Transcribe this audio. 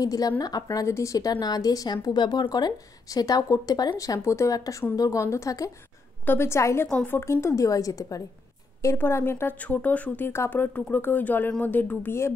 দিলাম না। আপনারা যদি সেটা না দিয়ে শ্যাম্পু ব্যবহার করেন সেটাও করতে পারেন, শ্যাম্পুতেও একটা সুন্দর গন্ধ থাকে, তবে চাইলে কমফোর্ট কিন্তু দেওয়াই যেতে পারে। এরপর আমি একটা ছোট সুতির কাপড়ের টুকরোকে ওই জলের মধ্যে ডুবিয়ে